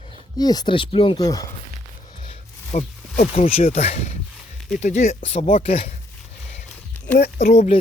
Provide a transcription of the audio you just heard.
І стрейч-пленкою обкручуєте. І тоді собаки не роблять.